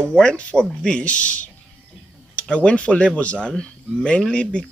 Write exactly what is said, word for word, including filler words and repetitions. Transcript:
Went for this, I went for Levoxan mainly because.